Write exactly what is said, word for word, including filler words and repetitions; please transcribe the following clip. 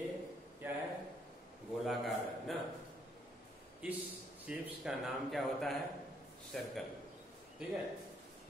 क्या है? गोलाकार है ना। इस शेप्स का नाम क्या होता है? सर्कल, ठीक है।